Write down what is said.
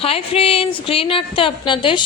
Hi friends, green আর্থে আপনাদের।